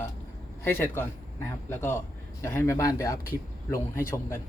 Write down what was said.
ให้เสร็จก่อนนะครับ แล้วก็เดี๋ยวให้แม่บ้านไปอัพคลิปลงให้ชมกัน